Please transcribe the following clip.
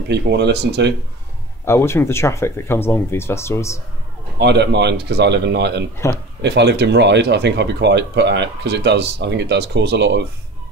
People want to listen to. What do you think of the traffic that comes along with these festivals? I don't mind because I live in Knighton. If I lived in Ryde, I think I'd be quite put out because I think it does cause a lot of